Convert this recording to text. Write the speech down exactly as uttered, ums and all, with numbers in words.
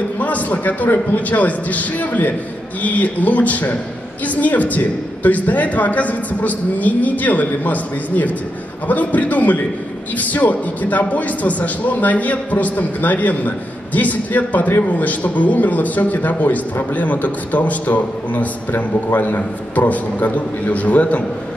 Масло, которое получалось дешевле и лучше из нефти. То есть до этого, оказывается, просто не, не делали масло из нефти. А потом придумали. И все, и китобойство сошло на нет просто мгновенно. Десять лет потребовалось, чтобы умерло все китобойство. Проблема только в том, что у нас прям буквально в прошлом году или уже в этом.